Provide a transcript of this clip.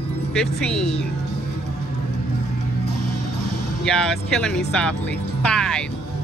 15. Y'all, it's killing me softly. 5.